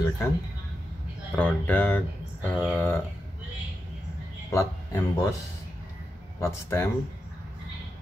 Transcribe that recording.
Produk plat emboss, plat stem.